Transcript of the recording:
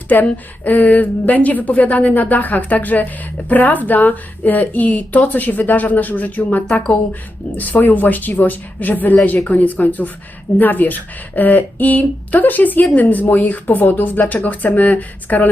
Będzie wypowiadany na dachach. Także prawda i to, co się wydarza w naszym życiu, ma taką swoją właściwość, że wylezie koniec końców na wierzch. I to też jest jednym z moich powodów, dlaczego chcemy z Karolem